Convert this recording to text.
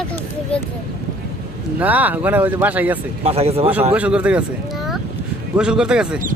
না, ওখানে ওই যে বাসায় গেছে। বাসায় গেছে, গোসল করতে গেছে। গোসল করতে গেছে।